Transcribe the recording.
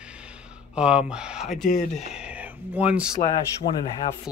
I did 1/1.5